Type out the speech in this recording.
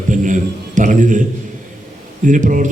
പിന്നെ പറഞ്ഞത് ഇതിന്.